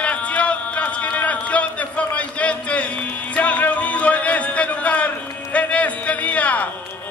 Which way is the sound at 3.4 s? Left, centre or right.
Left.